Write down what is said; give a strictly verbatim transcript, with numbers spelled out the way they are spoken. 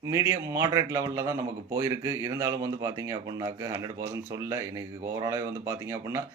Medium moderate லெவலில் தான் நமக்கு போயிருக்கு. இருந்தாலும் வந்து பார்த்தீங்க அப்படின்னாக்க ஹண்ட்ரட் பர்சன்ட் சொல்ல, இன்றைக்கி ஓவராலாகவே வந்து பார்த்தீங்க அப்படின்னா.